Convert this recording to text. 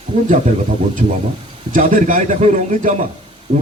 কোন জাতের কথা বলছো মামা? যাদের গায়ে দেখো রঙিন জামা।